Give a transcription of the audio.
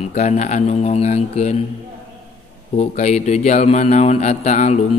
Kana anu ngongangkeun hu ka itu jalma naon at-ta'allum.